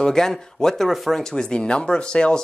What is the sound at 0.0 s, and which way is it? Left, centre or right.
Speech, centre.